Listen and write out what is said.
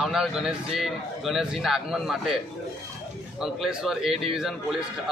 આવનાર ગણેશજીના આગમન માટે અંકલેશ્વર એ ડિવિઝન પોલીસ.